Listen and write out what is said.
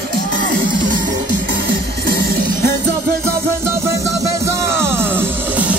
Hands up, hands up, hands up, hands up, hands up!